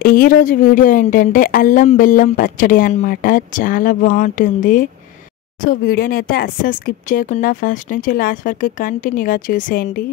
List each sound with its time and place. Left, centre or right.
0.0 s speech: left